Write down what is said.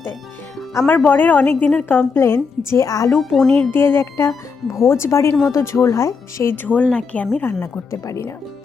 আমার বরের অনেক দিনের কমপ্লেন যে আলু পনির দিয়ে যে একটা ভোজ বাড়ির মতো ঝোল হয়, সেই ঝোল নাকি আমি রান্না করতে পারি না।